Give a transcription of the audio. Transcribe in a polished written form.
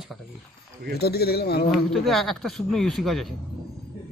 কাটা গিয়েছে। ভেতর দিকে দেখলাম আরো ভিতরে একটা শুকনো ইউসি গাছ আছে।